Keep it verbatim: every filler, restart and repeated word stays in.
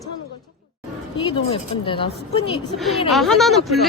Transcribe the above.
이게 너무 예쁜데. 나 스푼이, 스푼이랑. 아, 하나는 블랙.